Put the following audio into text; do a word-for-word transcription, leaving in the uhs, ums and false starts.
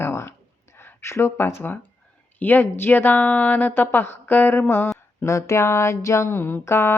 श्लोक पाचवा. यज्ञदान तपः कर्म न त्याज्यं.